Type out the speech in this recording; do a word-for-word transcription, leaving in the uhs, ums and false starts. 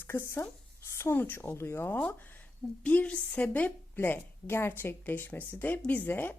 Kısım sonuç oluyor. Bir sebeple gerçekleşmesi de bize